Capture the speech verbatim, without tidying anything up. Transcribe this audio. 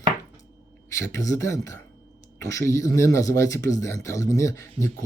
Ще президента. То, що вони називаються президенти, але вони ніколи.